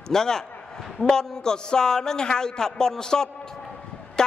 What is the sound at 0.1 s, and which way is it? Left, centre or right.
A man's voice, centre.